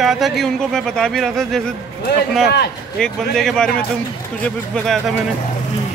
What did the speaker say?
कहा था कि उनको मैं बता भी रहा था, जैसे अपना एक बंदे के बारे में तुझे भी बताया था मैंने।